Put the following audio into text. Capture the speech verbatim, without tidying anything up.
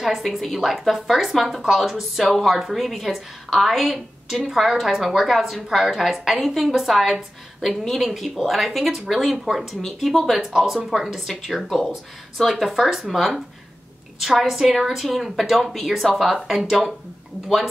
Things that you like. The first month of college was so hard for me because I didn't prioritize my workouts, didn't prioritize anything besides like meeting people. And I think it's really important to meet people, but it's also important to stick to your goals. So like the first month, try to stay in a routine, but don't beat yourself up, and don't, once